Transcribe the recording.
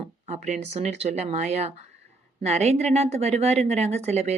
அப்படின்னு சுனில் சொல்ல, மாயா நரேந்திரநாத் வருவாருங்கிறாங்க சில பேர்.